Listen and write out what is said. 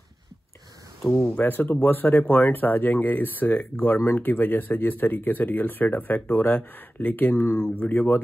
तो वैसे तो बहुत सारे पॉइंट्स आ जाएंगे इस गवर्नमेंट की वजह से जिस तरीके से real estate affect हो रहा है, लेकिन वीडियो बहुत।